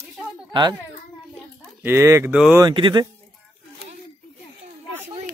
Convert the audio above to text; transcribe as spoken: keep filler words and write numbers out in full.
आज एक दोन किती ते?